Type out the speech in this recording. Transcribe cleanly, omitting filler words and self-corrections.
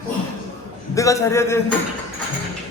내가 잘해야 되는데.